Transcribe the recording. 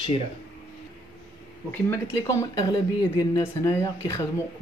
الشراء. وكما قلت لكم الأغلبية ديال الناس هنايا كيخدموا.